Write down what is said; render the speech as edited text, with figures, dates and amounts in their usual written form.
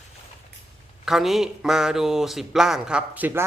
คราวนี้มาดู 10 ล่างครับ 10 ล่าง